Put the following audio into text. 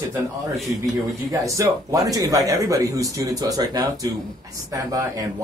It's an honor to be here with you guys. So why don't you invite everybody who's tuned into us right now to stand by and